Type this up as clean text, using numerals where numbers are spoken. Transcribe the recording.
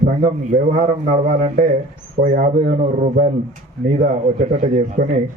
సంఘం వ్యవహారం నడవాలంటే ఓ 50-100 రూపాయలు మీద వచ్చేటట్టు చేసుకొని.